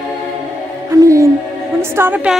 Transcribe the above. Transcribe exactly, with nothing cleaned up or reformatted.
I mean, wanna start a band?